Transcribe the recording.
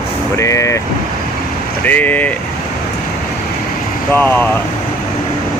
สวัสดี ตอนนี้ ก็